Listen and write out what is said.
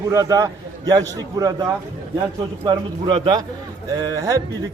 Burada, gençlik burada, genç çocuklarımız burada. Hep birlikte.